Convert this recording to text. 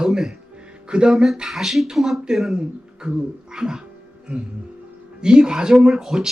그 다음에 다시 통합되는 그 하나. 이 과정을